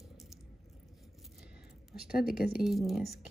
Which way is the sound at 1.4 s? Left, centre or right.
Centre.